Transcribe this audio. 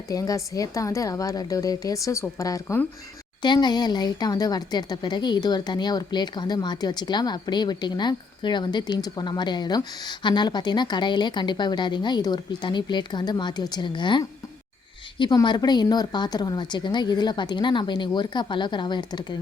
தேங்காய் சேர்த்தா வந்து ரவா லட்டுடைய டேஸ்ட்டு சூப்பராக இருக்கும். தேங்காயை லைட்டாக வந்து வறுத்து எடுத்த பிறகு இது ஒரு தனியாக ஒரு பிளேட்க்கு வந்து மாற்றி வச்சுக்கலாம். அப்படியே விட்டிங்கன்னா கீழே வந்து தீஞ்சு போன மாதிரி ஆகிடும். அதனால் பார்த்தீங்கன்னா கடையிலே கண்டிப்பாக விடாதீங்க. இது ஒரு தனி பிளேட்க்கு வந்து மாற்றி வச்சுருங்க. இப்போ மறுபடியும் இன்னொரு பாத்திரம் ஒன்று வச்சுக்கோங்க. இதில் பார்த்தீங்கன்னா நம்ம இன்றைக்கி ஒரு கப் அளவுக்கு ரவை எடுத்துருக்கேங்க.